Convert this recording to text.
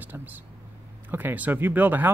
Systems. Okay, so if you build a house